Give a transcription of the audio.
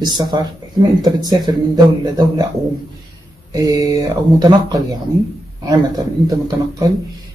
بالسفر، احتمال أنت بتسافر من دولة لدولة أو متنقل، يعني عامة أنت متنقل.